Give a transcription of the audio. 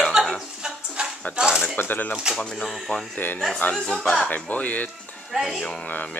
Lang ha. At nagpadala lang po kami ng konti ng album para kay Boyet. Yung